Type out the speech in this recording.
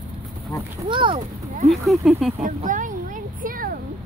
Whoa! The blowing wind too.